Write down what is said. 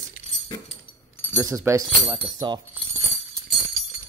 This is basically like a soft.